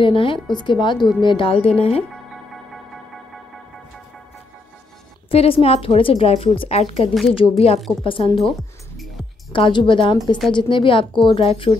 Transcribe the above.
लेना है, उसके बाद दूध में डाल देना है। फिर इसमें आप थोड़े से dry fruits add कर दीजिए, जो भी आपको पसंद हो, काजू, बादाम, पिस्ता, जितने भी आपको ड्राई फ्रूट।